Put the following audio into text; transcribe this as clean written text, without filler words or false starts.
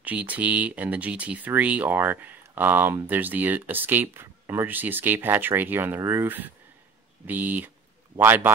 GT and the GT3 are there's the emergency escape hatch right here on the roof. The wide body.